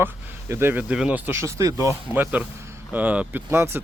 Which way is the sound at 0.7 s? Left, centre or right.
Centre.